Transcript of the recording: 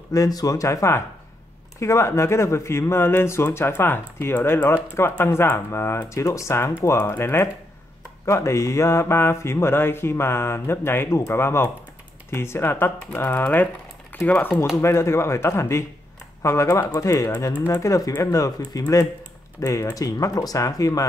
Lên xuống trái phải. Khi các bạn kết hợp với phím lên xuống trái phải thì ở đây đó là các bạn tăng giảm chế độ sáng của đèn led. Các bạn để ý ba phím ở đây, khi mà nhấp nháy đủ cả ba màu thì sẽ là tắt led. Khi các bạn không muốn dùng led nữa thì các bạn phải tắt hẳn đi. Hoặc là các bạn có thể nhấn kết hợp phím Fn, phím lên để chỉnh max độ sáng khi mà.